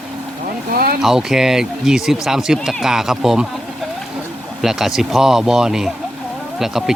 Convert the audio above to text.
เอาแค่20-30ตะกร้าครับผม แล้วก็สิพ่อบอนี่ แล้วก็ไป